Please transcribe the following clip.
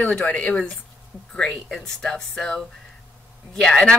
Enjoyed it. It was great and stuff. So yeah, and